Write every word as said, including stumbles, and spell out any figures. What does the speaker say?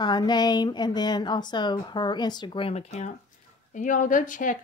uh, name and then also her Instagram account. And you all go check.